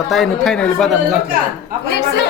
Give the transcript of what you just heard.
ताईने फायनली बदाम घातला.